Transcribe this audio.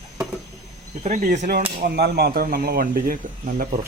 ഇത്രയും ഡീസൽ വന്നാൽ മാത്രം നമ്മൾ വണ്ടിക്ക് നല്ല.